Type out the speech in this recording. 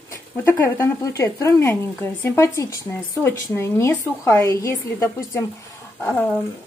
Вот такая вот она получается, румяненькая, симпатичная, сочная, не сухая. Если, допустим,